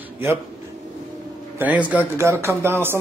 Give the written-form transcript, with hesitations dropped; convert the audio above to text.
Yep. Things got to come down.